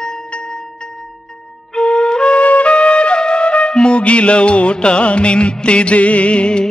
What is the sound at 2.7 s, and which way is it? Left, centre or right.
Music, left.